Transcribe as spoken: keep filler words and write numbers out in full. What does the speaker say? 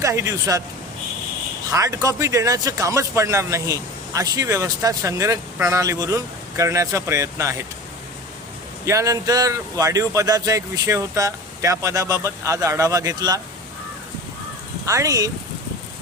काही दिवसात hard copy देण्याचं कामच पडणार नाही, अशी व्यवस्था संगणक प्रणालीवरून करण्याचा प्रयत्न आहेत. यानंतर वाढीव पदाचा एक विषय होता, त्या पदाबाबत आज आढावा घेतला आणि.